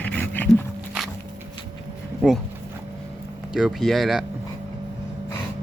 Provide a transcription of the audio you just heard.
โอ้ เจอเพี้ยอีกแล้ว